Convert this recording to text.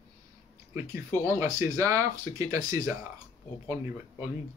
Et qu'il faut rendre à César ce qui est à César, pour reprendre les formules.